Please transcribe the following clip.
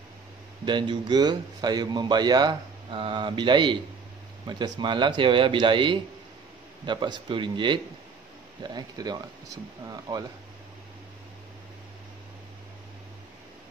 Dan juga saya membayar bil air. Macam semalam saya bayar bil air dapat RM10. Ya, kita tengok all lah.